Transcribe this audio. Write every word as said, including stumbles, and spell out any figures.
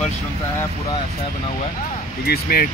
फर्श सा है पूरा ऐसा है बना हुआ है, क्योंकि इसमें।